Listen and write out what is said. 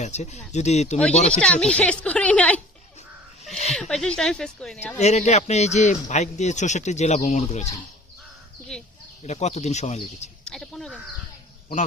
আছে, যদি তুমি বড় ওই জিনিসটা আমি কিছু হতে চাও। ফেস করি নাই, ওই জিনিসটা আমি ফেস করি নাই। এর আগে আপনি এই যে বাইক দিয়ে 64 জেলা ভ্রমণ করেছেন, জি। এটা কতদিন সময় লেগেছে? এটা 15 দিন। 15।